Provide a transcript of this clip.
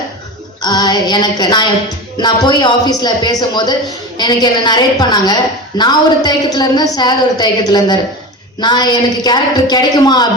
எனக்கு நான் போய் ஆஃபீஸில் பேசும்போது எனக்கு என்னை நரேட் பண்ணாங்க. நான் ஒரு தயக்கத்தில் இருந்தேன், சார் ஒரு தயக்கத்தில் இருந்தார். நான் எனக்கு கேரக்டர் கிடைக்குமா?